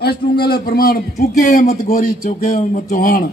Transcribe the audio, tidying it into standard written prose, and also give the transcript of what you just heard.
अष्टुंगल प्रमाण, चूके मत गोरी, चूके मत चौहान।